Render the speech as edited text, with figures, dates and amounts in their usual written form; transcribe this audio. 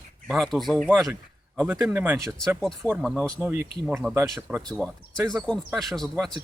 Багато зауважень, але тим не менше, це платформа, на основі якої можна далі працювати. Цей закон вперше за 20